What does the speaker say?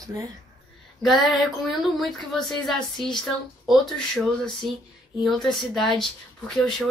Né? Galera, recomendo muito que vocês assistam outros shows assim em outras cidades, porque o show